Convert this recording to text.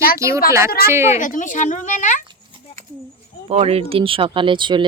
কি কিউট লাগছে। তুমি শানুর মেয়ে না? পরের দিন সকালে চলে।